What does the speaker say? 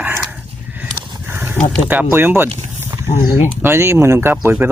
Ate. Kapoy yung pod. Ah, sige. No, hindi mo nung kapoy pero.